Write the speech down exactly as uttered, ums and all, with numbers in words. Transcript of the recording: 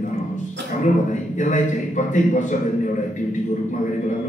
नरहोस्। हाम्रो भनाइ यसलाई चाहिँ प्रत्येक वर्ष गर्ने एउटा एक्टिभिटीको रूपमा अगाडि बढाउनु।